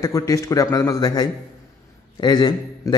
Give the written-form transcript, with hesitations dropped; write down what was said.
একটা করে টেস্ট করে আপনাদের মাঝে দেখাই। এই যে।